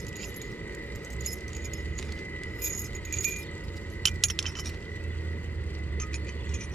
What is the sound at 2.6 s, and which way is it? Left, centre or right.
Keys jangling, centre.